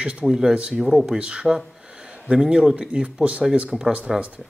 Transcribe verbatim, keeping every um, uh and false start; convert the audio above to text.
Существу являются Европа и США, доминирует и в постсоветском пространстве.